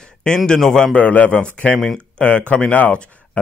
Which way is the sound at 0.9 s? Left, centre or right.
Left.